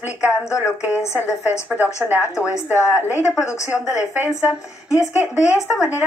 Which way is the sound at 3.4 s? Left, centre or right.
Left.